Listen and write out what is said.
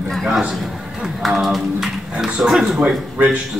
Benghazi. And so it's quite rich to